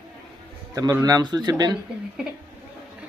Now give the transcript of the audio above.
તમારું નામ શું છે બેન?